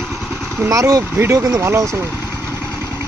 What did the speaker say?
মারুফ, video কিন্তু ভালো হচ্ছে না।